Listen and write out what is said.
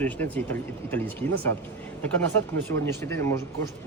Сьогоднішній день це італійські і насадки. Така насадка на сьогоднішній день може коштувати.